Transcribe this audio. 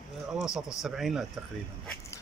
أواسط السبعينات تقريبا.